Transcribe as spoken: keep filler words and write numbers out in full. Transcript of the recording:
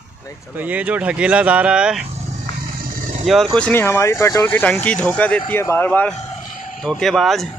तो ये जो ढकेला जा रहा है ये और कुछ नहीं, हमारी पेट्रोल की टंकी धोखा देती है बार बार, धोखेबाज।